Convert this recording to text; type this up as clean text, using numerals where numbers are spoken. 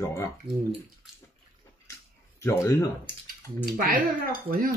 饺呀，嗯，饺也行。嗯，白的是活性。